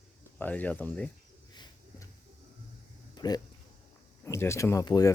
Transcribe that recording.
పారిజాతంది. ఇప్పుడే జస్ట్ మా పూజ.